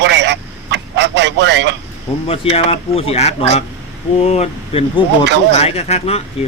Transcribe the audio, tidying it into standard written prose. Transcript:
บ่ได้อักไว้บ่ได้ ผมบ่เชื่อว่าปู่สิอักดอก ปู่เป็นผู้โผดผู้ผายก็คักเนาะ สิ